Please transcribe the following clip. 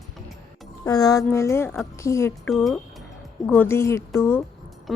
ಅದಾದಮೇಲೆ ಅಕ್ಕಿ ಹಿಟ್ಟು, ಗೋಧಿ ಹಿಟ್ಟು.